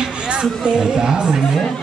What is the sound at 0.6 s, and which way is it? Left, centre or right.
Speech, right.